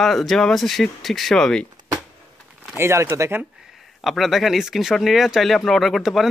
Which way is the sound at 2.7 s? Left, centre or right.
Right.